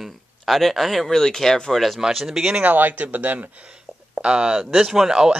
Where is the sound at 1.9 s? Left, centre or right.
Centre.